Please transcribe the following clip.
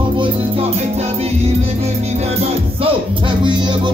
Homeboy just got HIV, he living in that body. So, have we ever